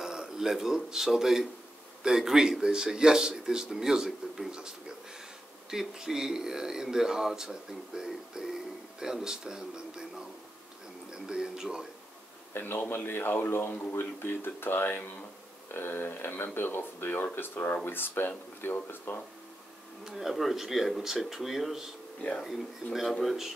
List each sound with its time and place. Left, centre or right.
0.0 s a man's voice: centre
12.5 s speech: left
20.1 s speech: centre
22.9 s speech: centre